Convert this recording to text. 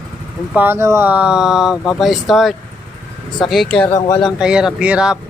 Kung paano mapa-start sa kicker ang walang kahirap-hirap.